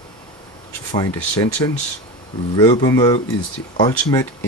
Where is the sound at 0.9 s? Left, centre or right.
Centre.